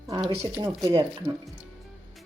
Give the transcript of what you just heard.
ആവശ്യത്തിന് ഉപ്പ് ചേർക്കണം.